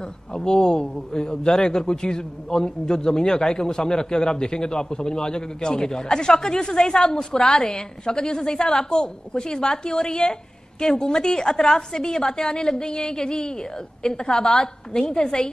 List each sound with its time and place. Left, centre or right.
0.3 s a man's voice: centre